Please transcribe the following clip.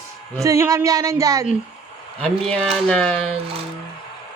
Saan yung amyanan dyan? Amianan.